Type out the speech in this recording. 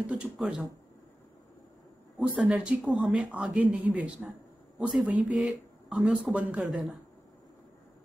तो चुप कर जाओ। उस एनर्जी को हमें आगे नहीं भेजना है, उसे वहीं पे हमें उसको बंद कर देना।